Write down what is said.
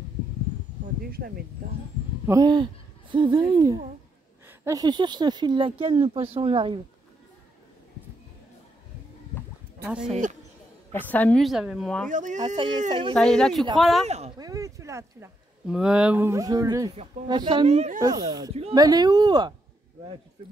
On dit je la mets dedans. Ouais, c'est dingue. Fou, hein. Là, je suis sûre que je te file la canne, le poisson il arrive. Ah, ça y est. Elle s'amuse avec moi. Regardez. Ah, ça y est, ça y est. Ça y est, là, tu crois, là? Oui, tu l'as, tu l'as. Ouais, je l'ai. Elle s'amuse. Mais elle est où? Ouais, tu te fais.